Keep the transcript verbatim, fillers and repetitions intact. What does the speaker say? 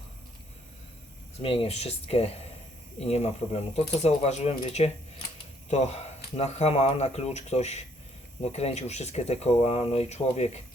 Zmienię wszystkie i nie ma problemu. To, co zauważyłem, wiecie, to na chama, na klucz ktoś dokręcił wszystkie te koła, no i człowiek.